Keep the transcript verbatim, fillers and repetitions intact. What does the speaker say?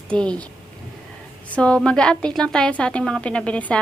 Day. So, mag-update lang tayo sa ating mga pinabili sa